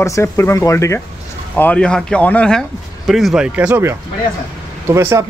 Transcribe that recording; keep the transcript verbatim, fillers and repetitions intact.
से premium quality के। और यहाँ के ऑनर हैं प्रिंस भाई। कैसे हो भैया? बढ़िया सर। तो वैसे आप।